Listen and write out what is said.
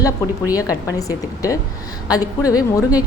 பொடி பொடியாக கட் பண்ணி சேர்த்துக்கிட்டு அது கூடவே முருங்கை.